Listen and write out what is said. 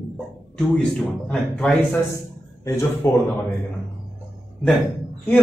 2:1 അല്ലെ? Twice as edge of pole എന്നാണ് പറഞ്ഞിരിക്കുന്നത്. Then ഈ